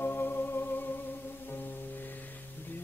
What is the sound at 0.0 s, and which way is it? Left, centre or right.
Music, left.